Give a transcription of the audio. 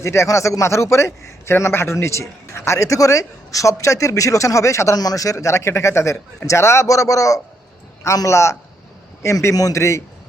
যেটা এখন আছে মাথার উপরে, সেটা নামবে হাঁটুর নিচে। আর এতে করে সবচাইতে বেশি লোকসান হবে সাধারণ মানুষের, যারা খেটে খায় তাদের। যারা বড় বড় আমলা, এমপি, মন্ত্রী,